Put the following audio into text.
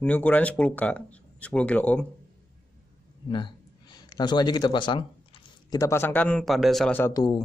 Ini ukurannya 10K, 10 kilo ohm. Nah, langsung aja kita pasang. Kita pasangkan pada salah satu